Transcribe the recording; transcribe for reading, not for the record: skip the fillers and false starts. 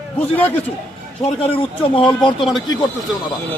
বুঝি না কিছু, সরকারের উচ্চ মহল বর্তমানে কি করতেছে ওনারা।